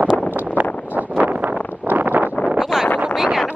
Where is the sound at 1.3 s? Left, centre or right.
Right.